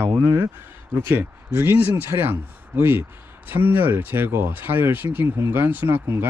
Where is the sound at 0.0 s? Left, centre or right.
Right.